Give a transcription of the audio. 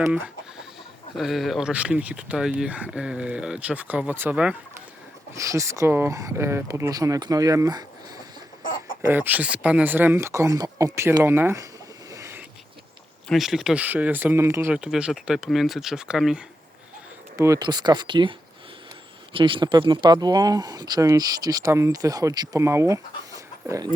O roślinki tutaj, drzewka owocowe. Wszystko podłożone gnojem, przysypane zrębką, opielone. Jeśli ktoś jest ze mną dłużej, to wie, że tutaj pomiędzy drzewkami były truskawki. Część na pewno padło, część gdzieś tam wychodzi pomału.